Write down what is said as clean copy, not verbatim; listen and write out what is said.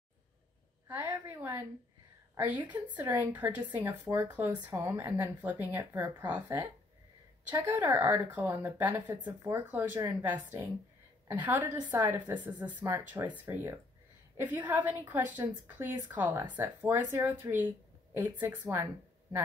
Hi everyone! Are you considering purchasing a foreclosed home and then flipping it for a profit? Check out our article on the benefits of foreclosure investing and how to decide if this is a smart choice for you. If you have any questions, please call us at 403-861-9.